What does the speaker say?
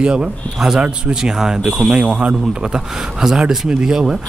दिया हुआ है। हज़ार्ड स्विच यहाँ है, देखो मैं वहाँ ढूंढ रहा था, हज़ार्ड इसमें दिया हुआ है।